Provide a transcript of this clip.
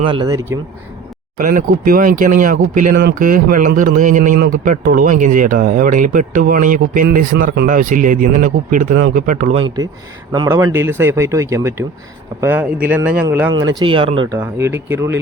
നല്ലതായിരിക്കും. അതുപോലെ തന്നെ കുപ്പി വാങ്ങിക്കുകയാണെങ്കിൽ ആ കുപ്പിയിൽ തന്നെ നമുക്ക് വെള്ളം തീർന്നു കഴിഞ്ഞിട്ടുണ്ടെങ്കിൽ നമുക്ക് പെട്രോൾ വാങ്ങിക്കുകയും ചെയ്യാം കേട്ടോ. എവിടെയെങ്കിലും പെട്ട് പോകണമെങ്കിൽ കുപ്പി അന്വേഷിച്ച് നടക്കേണ്ട ആവശ്യമില്ല. ഇതിൽ നിന്ന് തന്നെ കുപ്പി എടുത്തിട്ട് നമുക്ക് പെട്രോൾ വാങ്ങിയിട്ട് നമ്മുടെ വണ്ടിയിൽ സേഫായിട്ട് വയ്ക്കാൻ പറ്റും. അപ്പോൾ ഇതിൽ തന്നെ ഞങ്ങൾ അങ്ങനെ ചെയ്യാറുണ്ട് കേട്ടോ. ഈ ഡിക്കിയുടെ ഉള്ളിൽ.